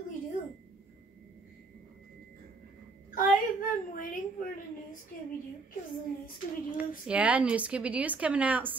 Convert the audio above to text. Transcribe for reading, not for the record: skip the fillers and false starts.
Scooby-Doo. I've been waiting for the new Scooby-Doo because the new Scooby-Doo looks Yeah, new Scooby-Doo's coming out.